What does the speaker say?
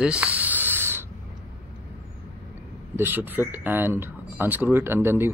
This should fit, and unscrew it, and then the